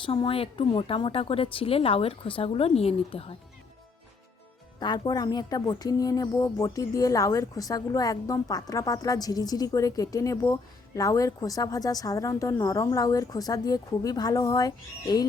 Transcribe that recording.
সময় একটু মোটা মোটা করে ছিলে লাউয়ের খোসাগুলো নিয়ে নিতে হয়। তারপর আমি একটা বটি নিয়ে নেব। বটি দিয়ে লাউয়ের খোসাগুলো একদম পাতলা পাতলা ঝিরিঝিরি করে কেটে নেব। লাউয়ের খোসা ভাজা সাধারণত নরম লাউয়ের খোসা দিয়ে খুবই ভালো হয়। এই।